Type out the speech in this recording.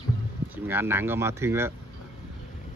ทีมงานหนังก็มาถึงแล้ว